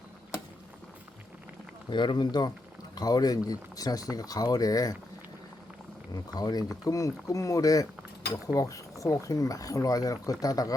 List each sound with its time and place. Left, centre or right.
1.9 s speech: left
2.9 s speech: left
6.1 s speech: left